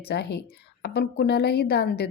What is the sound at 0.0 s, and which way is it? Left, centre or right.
A woman's voice, left.